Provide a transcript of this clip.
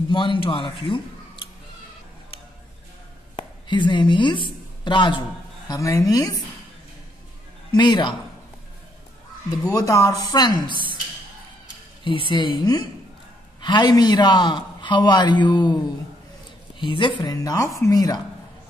Good morning to all of you. His name is Raju. Her name is Meera. The both are friends. He is saying, "Hi Meera, how are you?" He is a friend of Meera.